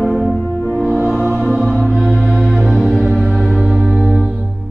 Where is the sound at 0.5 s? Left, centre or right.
Right.